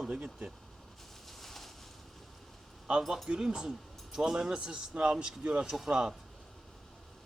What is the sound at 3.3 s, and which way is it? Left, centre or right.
Speech, centre.